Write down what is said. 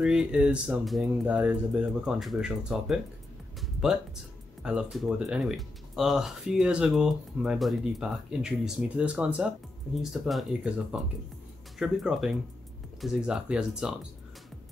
Is something that is a bit of a controversial topic, but I love to go with it anyway. A few years ago, my buddy Deepak introduced me to this concept, and he used to plant acres of pumpkin. Tribute cropping is exactly as it sounds.